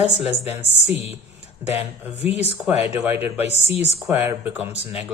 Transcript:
S less than C, then V square divided by C square becomes negligible.